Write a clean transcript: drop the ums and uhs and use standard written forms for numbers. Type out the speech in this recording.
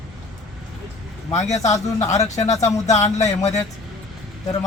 मागेच अजून आरक्षणाचा मुद्दा आणला आहे मध्येच, तर.